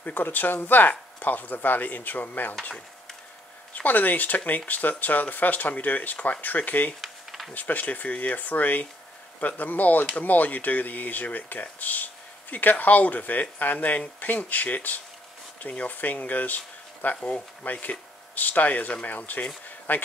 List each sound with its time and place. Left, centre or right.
0.0 s speech: left
3.7 s speech: left
7.0 s a sound: centre
7.5 s speech: left